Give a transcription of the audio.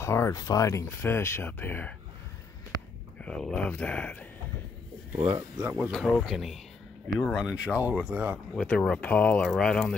Hard fighting fish up here. Gotta love that. Well, that was kokanee. You were running shallow with that. With the Rapala right on the